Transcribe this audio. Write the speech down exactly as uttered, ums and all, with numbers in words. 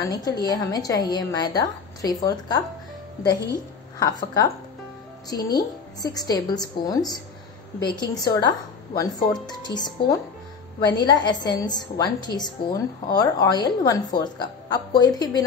बनाने के लिए हमें चाहिए मैदा three fourth cup, दही हाफ कप, चीनी six tablespoons, baking soda one fourth teaspoon, vanilla essence one teaspoon और oil one fourth cup. आप कोई भी बिना।